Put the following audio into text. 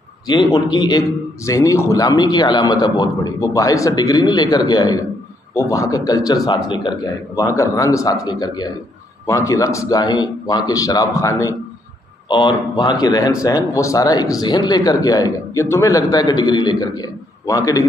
ये उनकी एक ज़हनी ग़ुलामी की अलामत है बहुत बड़ी। वो बाहर से डिग्री नहीं लेकर के आएगा, वो वहाँ का कल्चर साथ लेकर के आएगा, वहाँ का रंग साथ लेकर के आएगा, वहाँ की रक्स गाहें, वहाँ के शराब खाने और वहाँ के रहन सहन, वो सारा एक जहन लेकर के आएगा। ये तुम्हें लगता है कि डिग्री लेकर के आए, वहाँ के डिग्री।